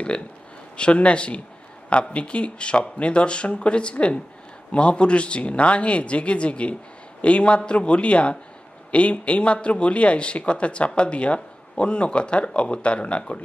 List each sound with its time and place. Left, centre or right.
0.7 s speech: left